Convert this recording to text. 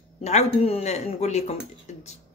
نعاود نقول لكم.